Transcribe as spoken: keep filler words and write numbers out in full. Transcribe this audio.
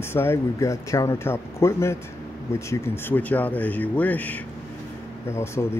Inside we've got countertop equipment, which you can switch out as you wish. Also the